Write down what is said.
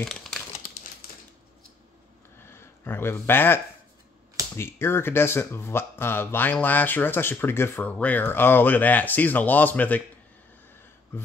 All right, we have a bat. The Iridescent Vinelasher. That's actually pretty good for a rare. Oh, look at that. Season of Lost Mythic.